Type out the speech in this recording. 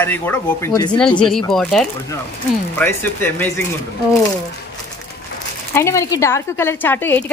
శారీ కూడా ఓపెన్ చేసి Original zari border. Original. Price చెప్తే అమేజింగ్ ఉంటుంది. ఓ, అండ్ మనకి dark colour chart 8.